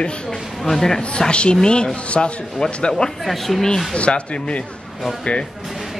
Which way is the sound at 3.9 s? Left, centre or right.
Left.